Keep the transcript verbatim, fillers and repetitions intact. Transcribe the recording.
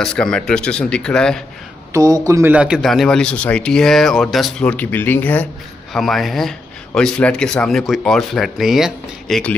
दस का metro station दिख रहा है। तो कुल मिला के दाने वाली सोसाइटी है और दस फ्लोर की बिल्डिंग है। हम आए हैं और इस फ्लैट के सामने कोई और फ्लैट नहीं है, एक।